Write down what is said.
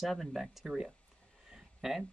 7 bacteria. Okay?